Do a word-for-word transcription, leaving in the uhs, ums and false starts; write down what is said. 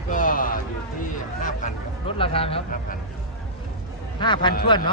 ก็อยู่ที่ห้าพันครับ ลดราคาไหมครับ ห้าพัน ห้าพันถ้วนเนาะ